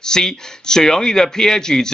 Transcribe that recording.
C 水溶液的 pH 值。